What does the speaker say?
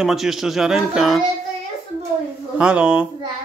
Macie jeszcze ziarenka. Ale to jest mój. Halo?